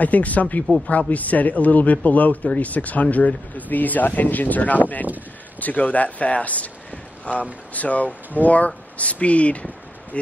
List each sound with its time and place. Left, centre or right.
0.0 s a man's voice: left